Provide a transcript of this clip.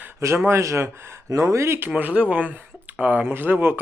Вже майже новий рік і, можливо,